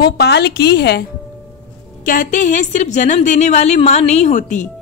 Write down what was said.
भोपाल की है। कहते हैं सिर्फ जन्म देने वाली माँ नहीं होती,